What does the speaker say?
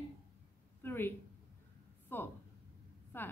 3, 4, 5.